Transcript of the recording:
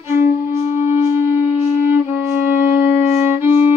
(no speech)